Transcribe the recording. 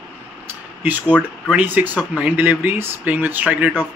He scored 26 of 9 deliveries, playing with strike rate of